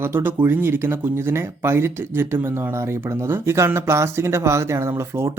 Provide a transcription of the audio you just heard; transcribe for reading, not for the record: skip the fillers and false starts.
അകത്തോട്ട് കുഴിഞ്ഞിരിക്കുന്ന കുഞ്ഞിതിനെ പൈലറ്റ് ജെറ്റും എന്നാണ് അറിയപ്പെടുന്നത്. ഈ കാണുന്ന പ്ലാസ്റ്റിക്കിന്റെ ഭാഗത്തെയാണ് നമ്മൾ ഫ്ലോട്ട്